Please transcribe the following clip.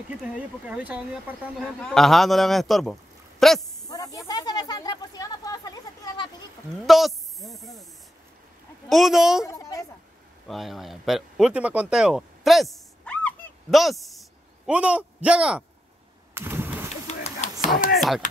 Quítense ahí porque la bicha va a venir apartando gente y todo. Ajá, no le hagan estorbo. 3. Por aquí se ve Sandra, por si yo no puedo salir, se tira rapidito. 2. 1. Vaya, vaya. Pero último conteo. 3, 2, 1, llega. Salga, salga.